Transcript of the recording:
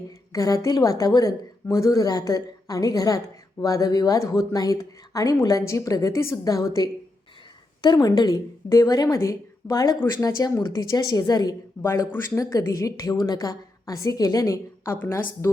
घरातील वातावरण मधुर राहतं आणि घरात वादविवाद होत नाहीत आणि मुलांची प्रगतीसुद्धा होते. तर मंडळी, देवाऱ्यामध्ये बाळकृष्णाच्या मूर्तीच्या शेजारी बाळकृष्ण कधीही ठेवू नका. असे केल्याने आपणास दोष.